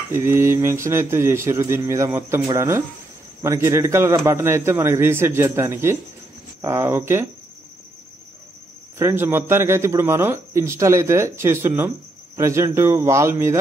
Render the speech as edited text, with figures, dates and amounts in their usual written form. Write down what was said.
ఇది మెన్షన్ అయితే చేసిర్రు దీని మీద మొత్తం కూడాను. మనకి red colour button అయితే మనకి రీసెట్ చేద్దానికి. ఓకే ఫ్రెండ్స్, మొత్తానికైతే ఇప్పుడు మనం ఇన్స్టాల్ అయితే చేస్తున్నాం ప్రజెంట్ వాల్ మీద.